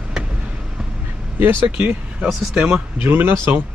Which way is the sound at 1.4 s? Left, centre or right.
Right.